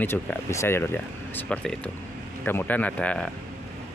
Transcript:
Ini juga bisa ya lur ya, seperti itu. Mudah-mudahan ada.